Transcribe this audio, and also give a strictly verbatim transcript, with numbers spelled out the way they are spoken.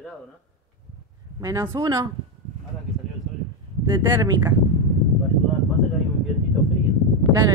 Grado, ¿no? Menos uno. Ahora que salió el sol. De térmica. Va a ayudar. Pasa que hay un vientito frío. Claro.